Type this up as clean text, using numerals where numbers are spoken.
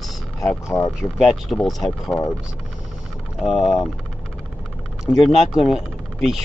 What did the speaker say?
have carbs. Your vegetables have carbs. You're not going to be